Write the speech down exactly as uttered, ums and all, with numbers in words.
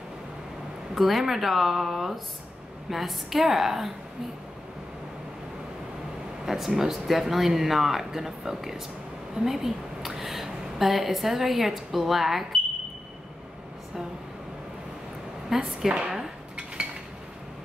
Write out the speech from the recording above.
Glamour Dolls mascara. That's most definitely not gonna focus, but maybe. But it says right here it's black. So, mascara.